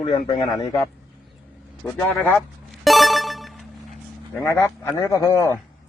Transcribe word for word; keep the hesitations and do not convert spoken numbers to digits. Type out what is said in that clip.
ทุเรียนเป็นขนาดนี้ครับ สุดยอดนะครับ ยังไงครับ อันนี้ก็คือ